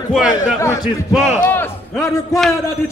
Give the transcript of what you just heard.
Require that which is past. God require that which